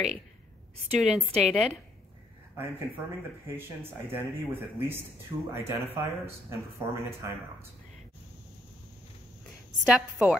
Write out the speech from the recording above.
Student stated, I am confirming the patient's identity with at least two identifiers and performing a timeout. Step 4.